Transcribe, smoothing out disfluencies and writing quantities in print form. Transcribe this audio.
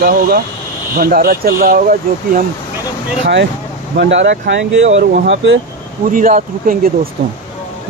होगा, भंडारा चल रहा होगा, जो कि हम भंडारा खाएंगे और वहाँ पे पूरी रात रुकेंगे दोस्तों।